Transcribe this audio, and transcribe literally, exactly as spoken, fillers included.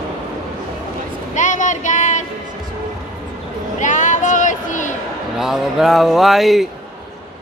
Dai Morgan! Bravo così! Bravo, bravo, vai!